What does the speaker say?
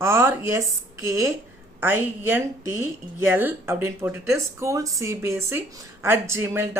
RSKINTL அப்படின்னு போட்டுட்டு schoolcbse@gmail.